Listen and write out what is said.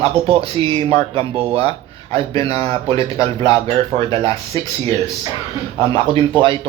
Ako po si Mark Gamboa. I've been a political vlogger for the last 6 years. Ako din po ay